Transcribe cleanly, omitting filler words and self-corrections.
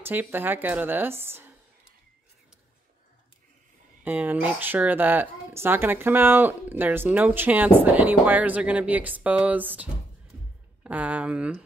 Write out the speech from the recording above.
Tape the heck out of this and make sure that it's not going to come out. There's no chance that any wires are going to be exposed.